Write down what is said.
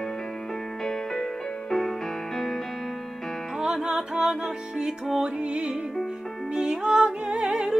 あなたが一人見上げる。